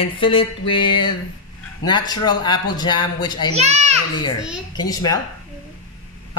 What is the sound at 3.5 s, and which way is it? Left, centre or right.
Speech, centre.